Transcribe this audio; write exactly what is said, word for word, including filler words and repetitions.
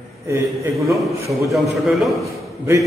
এগুলো সবুজ অংশটা হলো বৃত্ত।